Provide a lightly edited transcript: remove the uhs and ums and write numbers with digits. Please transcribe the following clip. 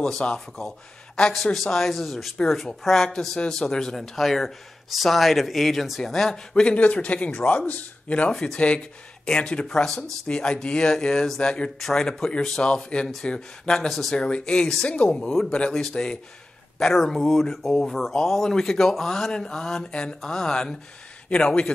Philosophical exercises or spiritual practices. So there's an entire side of agency on that. We can do it through taking drugs. You know, if you take antidepressants, the idea is that you're trying to put yourself into not necessarily a single mood, but at least a better mood overall. And we could go on and on and on. You know, we could